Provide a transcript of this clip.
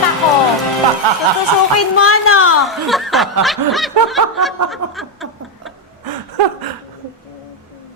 Ako. Tutusukin mo, no?